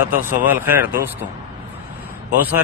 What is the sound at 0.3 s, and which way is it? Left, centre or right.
Speech, centre.